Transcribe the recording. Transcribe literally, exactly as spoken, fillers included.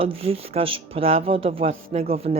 Odzyskasz prawo do własnego wnętrza.